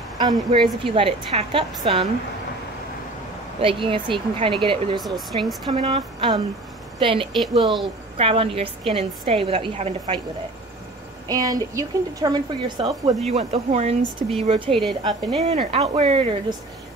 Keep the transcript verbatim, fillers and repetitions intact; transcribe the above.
Um, whereas if you let it tack up some, like you can see, you can kinda get it where there's little strings coming off, um, then it will grab onto your skin and stay without you having to fight with it. And you can determine for yourself whether you want the horns to be rotated up and in or outward, or just